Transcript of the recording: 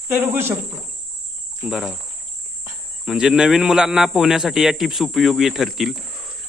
तरगू शकतो. बरोबर. म्हणजे नवीन मुलांना पोहण्यासाठी या टिप्स उपयोगी ठरतील.